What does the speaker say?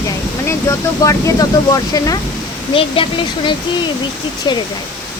যায়, মানে যত গর্জে তত বর্ষে না, মেঘ ডাকলে শুনেছি বৃষ্টি ছেড়ে যায়।